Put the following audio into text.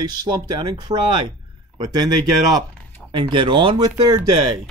They slump down and cry, but then they get up and get on with their day.